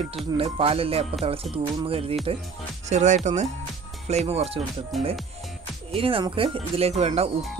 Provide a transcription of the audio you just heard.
ഇട്ടിട്ടുണ്ട്. പാലല്ലേ അപ്പോൾ തിളച്ച് തൂവുമെന്ന് കരുതിയിട്ട് ചെറുതായിട്ടൊന്ന് ഫ്ലെയിം കുറച്ച് കൊടുത്തിട്ടുണ്ട്. ഇനി നമുക്ക് ഇതിലേക്ക് വേണ്ട ഉപ്പ്.